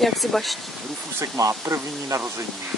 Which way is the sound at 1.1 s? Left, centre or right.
Right.